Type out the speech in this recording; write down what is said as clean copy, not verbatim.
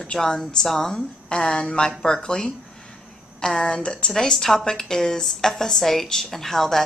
John Zhang and Mike Berkely. And today's topic is FSH and how that